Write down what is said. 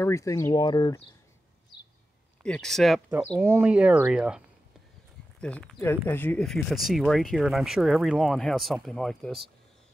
Everything watered except the only area is, if you can see right here, and I'm sure every lawn has something like this.